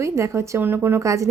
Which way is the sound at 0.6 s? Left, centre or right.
Right.